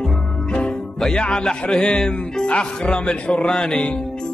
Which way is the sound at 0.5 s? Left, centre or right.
Centre.